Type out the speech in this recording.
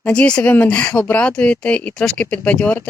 Надіюся, ви мене обрадуєте і трошки підбадьорите.